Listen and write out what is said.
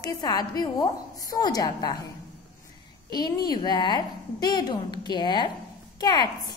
के साथ भी वो सो जाता है। Anywhere they don't care, cats.